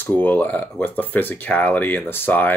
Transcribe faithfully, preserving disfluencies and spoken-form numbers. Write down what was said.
School uh, with the physicality and the size.